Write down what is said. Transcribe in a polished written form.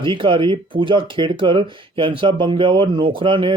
अधिकारी पूजा खेडकर यांच्या बंगल्यावर नोकराने.